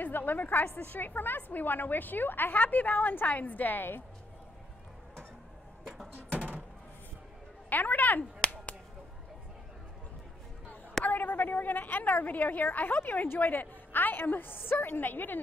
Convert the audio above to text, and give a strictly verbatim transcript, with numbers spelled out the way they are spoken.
That live across the street from us, we want to wish you a happy Valentine's Day. And we're done. All right, everybody, we're gonna end our video here. I hope you enjoyed it. I am certain that you didn't